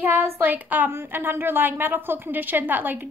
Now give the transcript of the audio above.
He has like an underlying medical condition that like